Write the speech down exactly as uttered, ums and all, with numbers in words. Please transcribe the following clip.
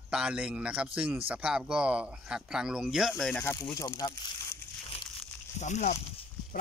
ตาเล็งนะครับ ซึ่งสภาพก็หักพังลงเยอะเลยนะครับคุณผู้ชมครับ สำหรับ